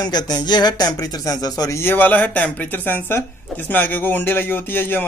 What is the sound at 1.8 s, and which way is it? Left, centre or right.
Speech, left.